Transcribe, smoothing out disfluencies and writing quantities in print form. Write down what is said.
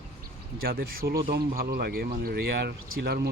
যাদের 16 দম ভালো লাগে, মানে রেয়ার চিলার।